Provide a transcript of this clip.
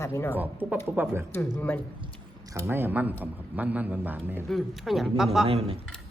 ค่ะพี่น้อง กรอบปุ๊บปั๊บปุ๊บปั๊บเลย มัน ข้างในอะมันครับมันมันหวานๆแน่ ข้าวหยำ มีเนื้อ ปั๊บ ในมันเลย